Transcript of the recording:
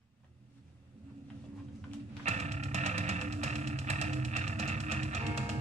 (no speech)